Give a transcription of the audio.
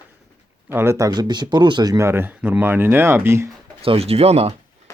Ale tak, żeby się poruszać w miarę normalnie, nie, Abi? Co, zdziwiona?